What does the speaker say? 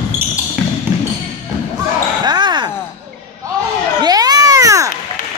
Ah! Yeah!